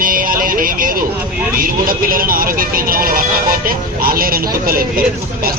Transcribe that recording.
చేయాలి అని ఏం లేదు. మీరు కూడా పిల్లలను ఆరోగ్య కేంద్రంలో పట్టకపోతే వాళ్ళే రెండు చుక్కలు వేస్తారు.